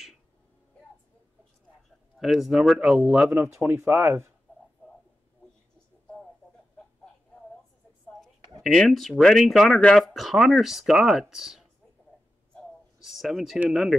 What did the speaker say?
That is numbered 11 of 25. And red ink autograph, Connor Scott. 17 and under.